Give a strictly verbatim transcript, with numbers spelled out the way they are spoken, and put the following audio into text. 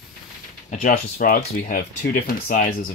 At Josh's Frogs, we have two different sizes of